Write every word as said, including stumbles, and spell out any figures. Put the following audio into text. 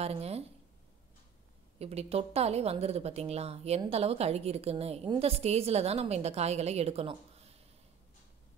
பாருங்க, இப்படி தொட்டாலே வந்துடுது பார்த்தீங்களா, எந்த அளவுக்கு அழுகி இருக்குன்னு. இந்த ஸ்டேஜில் தான் நம்ம இந்த காய்களை எடுக்கணும்.